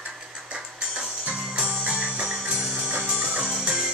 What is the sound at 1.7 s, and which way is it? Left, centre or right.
Music, right.